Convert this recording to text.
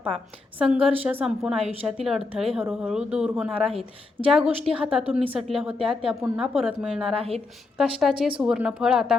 संघर्ष संपून आयुष्यातील अडथळे हळूहळू दूर होणार आहेत. ज्या गोष्टी हातातून निसटल्या होत्या त्या पुन्हा परत मिळणार आहेत. कष्टाचे सुवर्णफळ आता.